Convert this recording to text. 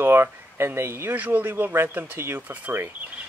And they usually will rent them to you for free.